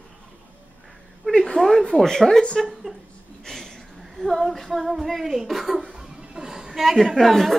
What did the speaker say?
What are you crying for, Trace? Oh, God, I'm hurting. Now I get a photo.